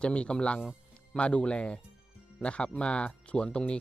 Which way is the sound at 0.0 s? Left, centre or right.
Left.